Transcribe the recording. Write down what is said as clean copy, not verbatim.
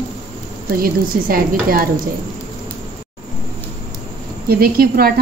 तो ये दूसरी साइड भी तैयार हो जाएगी। ये देखिए पराठा।